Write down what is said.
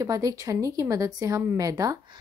बाद एक छन्नी की मदद से हम मैदा